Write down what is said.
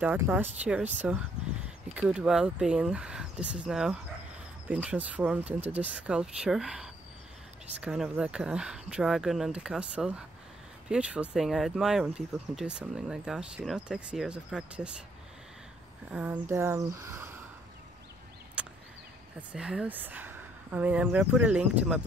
That last year, so it could well be this has now been transformed into this sculpture, just kind of like a dragon on the castle. Beautiful thing. I admire when people can do something like that, you know, it takes years of practice. And that's the house. I mean, I'm gonna put a link to my